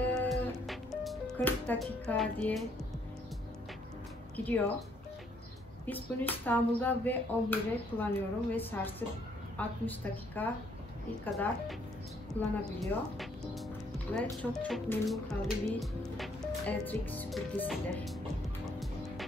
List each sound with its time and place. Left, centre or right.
0.0 s music: centre
4.4 s speech: centre
5.9 s speech: centre
12.4 s speech: centre
13.2 s music: centre
14.1 s speech: centre
18.7 s music: centre